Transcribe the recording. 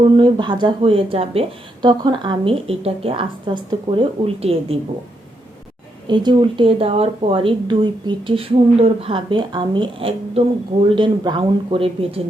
পূর্ণই ভাজা হয়ে যাবে, তখন আমি এটাকে আস্তে আস্তে করে উল্টিয়ে দিব। এই যে উল্টিয়ে দেওয়ার পরই দুই পিঠি সুন্দরভাবে আমি একদম গোল্ডেন ব্রাউন করে ভেজে।